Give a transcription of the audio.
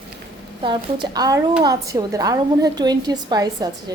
তারপর হচ্ছে আরও আছে ওদের, আরও মনে হয় 20 স্পাইস আছে।